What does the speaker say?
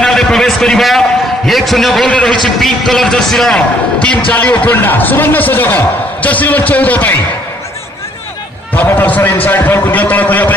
ପ୍ରବେଶ କରିବା। 1-0 ଗୋଲରେ ରହିଛି ପିଙ୍କ କଲର ଜର୍ସିର ଟିମ୍ ଜାଲିଓକୋଣ୍ଡା। ସୁବର୍ଣ୍ଣ ସୁଯୋଗ ଜର୍ସି ନମ୍ବର 14 ପାଇଁ। ବାମ ପାର୍ଶ୍ୱରେ ଇନସାଇଡ୍ ବଲକୁ ନିୟନ୍ତ୍ରଣ କରିବା ପାଇଁ।